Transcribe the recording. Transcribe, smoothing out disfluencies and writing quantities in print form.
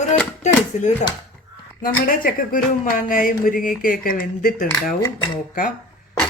ഒരൊറ്റ വിസിൽ കേട്ടോ. നമ്മുടെ ചക്കക്കുരുവും മാങ്ങായും മുരിങ്ങയ്ക്കയൊക്കെ വെന്തിട്ടുണ്ടാവും. നോക്കാം.